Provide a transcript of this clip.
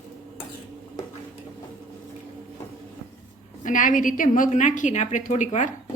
અને આવી રીતે મગ નાખીને આપણે થોડીક વાર.